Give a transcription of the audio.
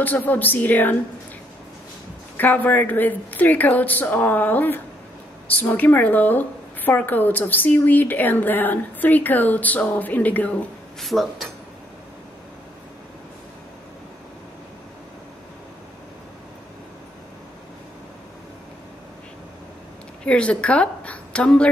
Coats of obsidian covered with 3 coats of Smoky Merlow, 4 coats of seaweed, and then 3 coats of indigo float. Here's a cup, tumbler.